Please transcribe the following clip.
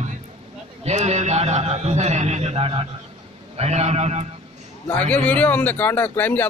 లేదు లేదు దాట చూసాను, దాట. నాకే వీడియో ఉంది, కాంటాక్ట్ క్లైమ్.